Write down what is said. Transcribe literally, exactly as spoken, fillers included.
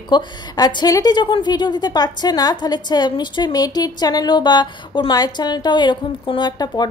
আর ছেলেটি যখন ভিডিও দিতে পারছে না, তাহলে নিশ্চয়ই মেয়েটির চ্যানেলও বা ওর মায়ের চ্যানেলটাও এরকম কোনো একটা পর্যায়ে।